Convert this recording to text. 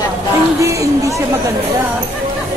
Hindi siya maganda.